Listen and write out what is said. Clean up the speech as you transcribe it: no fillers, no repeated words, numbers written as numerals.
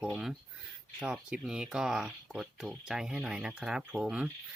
ผม ชอบคลิปนี้ก็กดถูกใจให้หน่อยนะครับผม